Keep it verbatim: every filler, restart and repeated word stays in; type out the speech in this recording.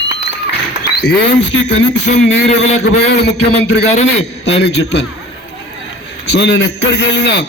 AIIMS కి కనీసం నీరు ఇవ్వలేకపోయాడు ముఖ్యమంత్రి గారని ఆయనకు చెప్పాను. సో నేను ఎక్కడికి వెళ్ళినా.